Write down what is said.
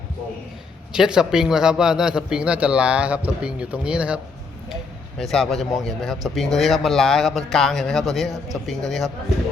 เช็คสปริงแล้วครับว่าหน้าสปริงน่าจะล้าครับสปริงอยู่ตรงนี้นะครับ ไม่ทราบว่าจะมองเห็นไหมครับสปริงตรงนี้ครับมันล้าครับมันกลางเห็นไหมครับตัวนี้ครับสปริงตัวนี้ครับ